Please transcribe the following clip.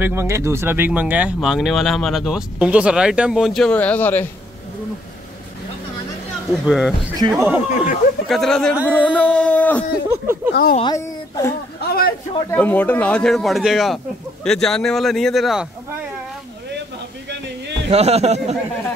Big मंगे, दूसरा big मंगा है, मांगने वाला हमारा दोस्त। तुम तो sir right time पहुंचे हुए हैं सारे। कचरा सेठ ब्रूनो। वो मोटर ना छेड़ पड़ जाएगा, ये जानने वाला नहीं है तेरा। भाभी का नहीं है।